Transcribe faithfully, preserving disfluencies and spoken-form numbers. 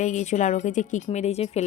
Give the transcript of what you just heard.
গিয়েছিলো। আর ওকে যে কিক মেরে যে ফেলে।